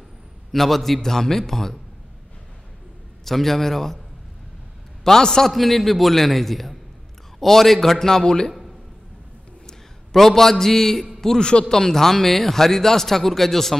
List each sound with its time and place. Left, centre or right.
0.5 s speech: centre
3.3 s a man's voice: centre
5.0 s speech: centre
5.5 s a man's voice: centre
9.7 s a man's voice: centre